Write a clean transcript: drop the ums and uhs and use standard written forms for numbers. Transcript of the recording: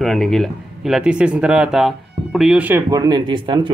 చూడండి, ఇలా తీసేసిన తర్వాత ఇప్పుడు యూ షేప్ కూడా నేను తీస్తాను.